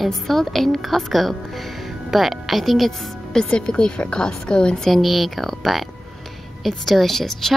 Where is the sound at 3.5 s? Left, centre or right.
Centre.